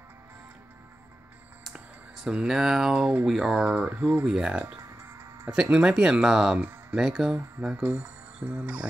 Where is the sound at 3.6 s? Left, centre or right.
Right.